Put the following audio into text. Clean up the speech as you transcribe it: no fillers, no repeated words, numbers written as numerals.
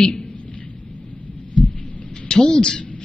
Told.